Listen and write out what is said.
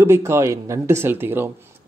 கிருபைக்காய் நன்றி செலுத்துகிறோம்.